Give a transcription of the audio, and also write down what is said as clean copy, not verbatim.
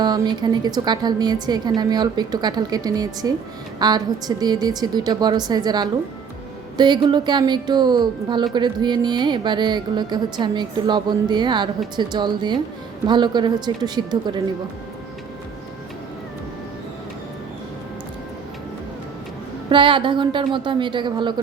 আমি এখানে কিছু কাঁঠাল নিয়েছি, এখানে আমি অল্প একটু কাঁঠাল কেটে নিয়েছি, আর হচ্ছে দিয়ে দিয়েছি দুইটা বড় সাইজের আলু। তো এগুলোকে আমি একটু ভালো করে ধুয়ে নিয়ে এবারে এগুলোকে হচ্ছে আমি একটু লবণ দিয়ে আর হচ্ছে জল দিয়ে ভালো করে হচ্ছে একটু সিদ্ধ করে নিব। প্রায় আধা ঘন্টার মতো আমি এটাকে ভালো করে